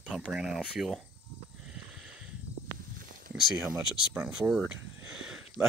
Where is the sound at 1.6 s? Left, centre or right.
Centre.